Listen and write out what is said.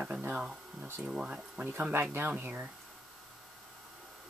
Happen now, you'll see why. When you come back down here,